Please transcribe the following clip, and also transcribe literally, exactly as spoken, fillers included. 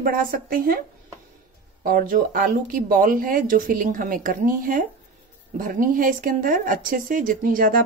बढ़ा सकते हैं। और जो आलू की बॉल है, जो फिलिंग हमें करनी है, भरनी है इसके अंदर अच्छे से, जितनी ज्यादा।